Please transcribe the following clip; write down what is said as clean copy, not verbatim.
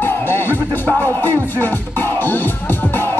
River the battle fusion.